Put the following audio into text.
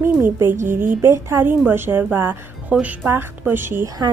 تصمیمی بگیری بهترین باشه و خوشبخت باشی.